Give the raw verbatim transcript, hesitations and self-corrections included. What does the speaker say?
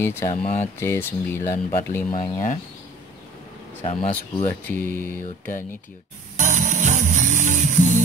Sama C sembilan empat lima nya, sama sebuah dioda, ini dioda.